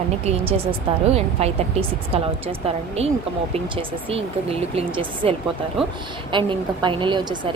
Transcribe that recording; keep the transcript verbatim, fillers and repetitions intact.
అన్నీ క్లీన్ చేసేస్తారు. And five thirty సిక్స్కి అలా వచ్చేస్తారండి. ఇంకా మోపింగ్ చేసేసి, ఇంకా ఇల్లు క్లీన్ చేసేసి వెళ్ళిపోతారు. అండ్ ఇంకా ఫైనల్లీ వచ్చేసరికి.